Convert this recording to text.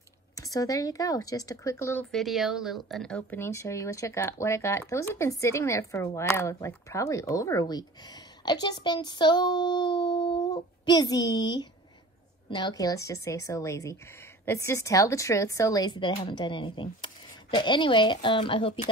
So there you go. Just a quick little video, little an opening, show you what you got, what I got. Those have been sitting there for a while, like probably over a week. I've just been so busy. No, okay, let's just say so lazy. Let's just tell the truth. So lazy that I haven't done anything. But anyway, I hope you guys